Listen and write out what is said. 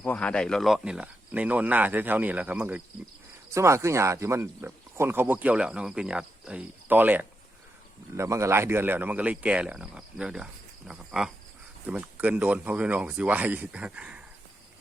พอหาได้เลาะๆนี่แหละในโน่นหน้าแถวๆนี่แหละครับมันก็ ส่วนมากคือหญ้าที่มันแบบคนเขาบ่เกี่ยวแล้วเนาะมันเป็นหญ้าไอ้ตอแรก แล้วมันก็หลายเดือนแล้วนะมันก็เลยแก่แล้วนะครับเดี๋ยวนะครับเอา จะมันเกินโดนเพราะพี่น้องสิว่าอีก